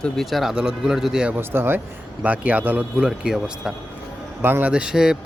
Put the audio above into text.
বিচার আদালতগুলোর যদি অবস্থা হয়, বাকি আদালতগুলোর কী অবস্থা? বাংলাদেশে।